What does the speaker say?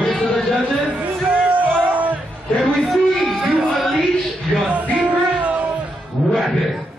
To the judges, can we see you unleash your secret weapon?